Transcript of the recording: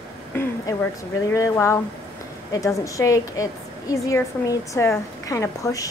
It works really, really well. It doesn't shake. It's easier for me to kind of push.